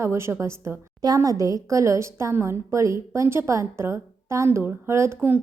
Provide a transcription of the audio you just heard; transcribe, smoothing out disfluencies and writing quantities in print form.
आवश्यक असतं. त्यामध्ये कलश, तामण, पळी, पंचपात्र, तांदूळ, हळद, कुंकू.